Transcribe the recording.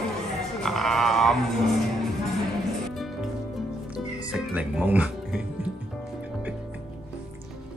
啊，食檸檬。